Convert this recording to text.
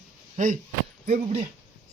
हे हे बबड्या.